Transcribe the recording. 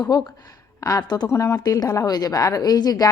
হোক, আর ততক্ষণ আমার তেল ঢালা হয়ে যাবে। আর এই যে।